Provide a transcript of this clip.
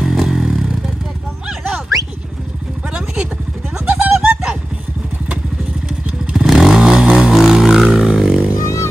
Usted ¿cómo es, loco? Pero, amiguito, ¿usted no te sabe montar?